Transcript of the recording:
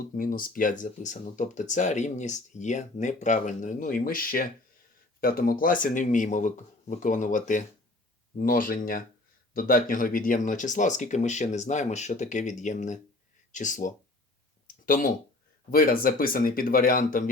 Тут мінус 5 записано. Тобто ця рівність є неправильною. Ну і ми ще в п'ятому класі не вміємо виконувати множення додатнього від'ємного числа, оскільки ми ще не знаємо, що таке від'ємне число. Тому вираз, записаний під варіантом.